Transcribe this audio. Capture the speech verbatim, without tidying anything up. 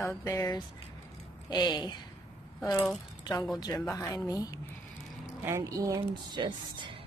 There's a little jungle gym behind me, and Ian's just